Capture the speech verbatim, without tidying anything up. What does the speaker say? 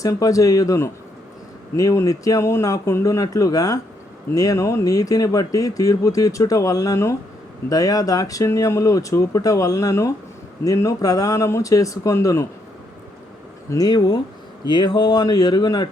నశింపజేయుదును. నీవు నిత్యము నాకుండునట్లుగా నేను నీతిని బట్టి తీర్పు తీర్చుట వలనను దయాదాక్షిణ్యములు చూపుట వలనను నిన్ను ప్రదానము చేసుకొందును. నీవు యెహోవాను ఎరుగునట్లు.